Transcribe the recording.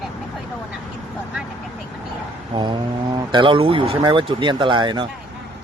แบบไม่เคยโดนอ่ะส่วนมากจะเป็นเด็กนักเรียน อ๋อ แต่เรารู้อยู่ใช่ไหมว่าจุดนี้อันตรายเนาะ ใช่ใช่